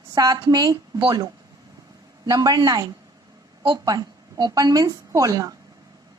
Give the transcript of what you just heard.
साथ में बोलो। Number 9, open. Open means खोलना।